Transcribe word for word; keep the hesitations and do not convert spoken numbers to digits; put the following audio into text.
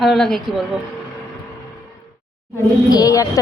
ভালো লাগে, কি বলবো। এই একটা।